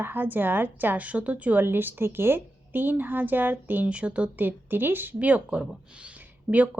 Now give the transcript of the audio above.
4444 থেকে 3333 বিয়োগ করব। বিয়োগ।